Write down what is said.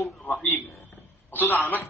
الرحيم. وتدعى مكة.